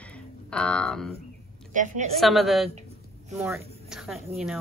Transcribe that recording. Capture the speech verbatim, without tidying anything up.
Um, Definitely. Some of the more, you know,